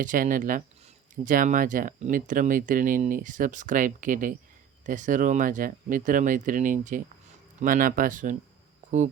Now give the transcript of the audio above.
चॅनलला ज्या माझ्या मित्रमैत्रिणींनी सबस्क्राईब केले त्या सर्व माझ्या मित्रमैत्रिणींचे मनापासून खूप.